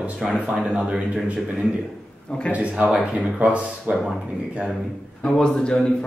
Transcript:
I was trying to find another internship in India, which is how I came across Web Marketing Academy. How was the journey?